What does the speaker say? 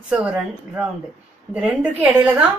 So round இந்த ரெண்டுக்கும் இடையில தான்.